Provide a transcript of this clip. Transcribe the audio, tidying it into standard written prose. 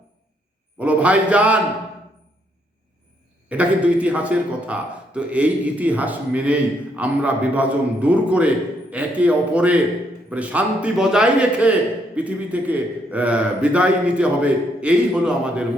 বলো ভাইজান। এটা কিন্তু ইতিহাসের কথা। তো এই ইতিহাস মেনেই আমরা বিভাজন দূর করে একে অপরে মানে শান্তি বজায় রেখে পৃথিবী থেকে বিদায় নিতে হবে। এই হলো আমাদের।